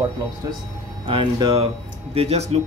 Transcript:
Lobsters, and they just look.